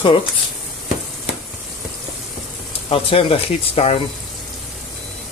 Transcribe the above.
Cooked. I'll turn the heat down.